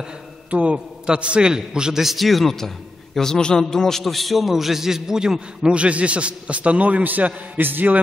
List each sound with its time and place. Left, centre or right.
0.5 s a man's voice: right